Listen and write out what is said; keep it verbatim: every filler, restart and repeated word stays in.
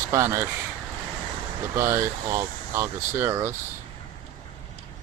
Spanish, the Bay of Algeciras.